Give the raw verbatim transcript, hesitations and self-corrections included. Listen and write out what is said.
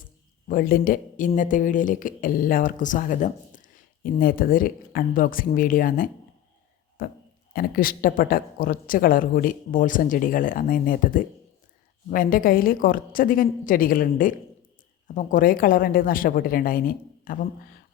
വേൾഡിന്റെ ഇന്നത്തെ വീഡിയോയിലേക്ക് എല്ലാവർക്കും സ്വാഗതം. ഇന്നത്തേതൊരു അൺബോക്സിങ് വീഡിയോ ആണ്. അപ്പം എനിക്കിഷ്ടപ്പെട്ട കുറച്ച് കളർ കൂടി ബോൾസം ചെടികൾ ആണ് ഇന്നത്തേത്. അപ്പം എന്റെ കയ്യിൽ കുറച്ചധികം ചെടികളുണ്ട്. അപ്പം കുറേ കളർ എന്റെ നഷ്ടപ്പെട്ടിട്ടുണ്ടായിനി. അപ്പം.